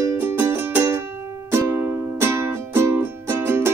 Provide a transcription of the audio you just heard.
(no speech)